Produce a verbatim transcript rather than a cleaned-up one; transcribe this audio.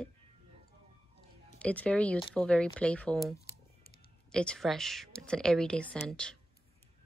It's very youthful, very playful. It's fresh. It's an everyday scent.